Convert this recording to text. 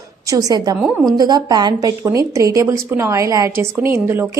చూసేద్దాము. ముందుగా ప్యాన్ పెట్టుకుని 3 table spoon oil add చేసుకుని ఇందులోకి